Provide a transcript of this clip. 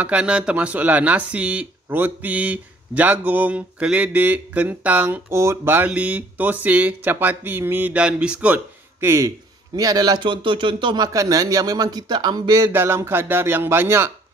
Makanan termasuklah nasi, roti, jagung, keledek, kentang, oat, barley, tosai, capati, mi dan biskut. Okey, ini adalah contoh-contoh makanan yang memang kita ambil dalam kadar yang banyak.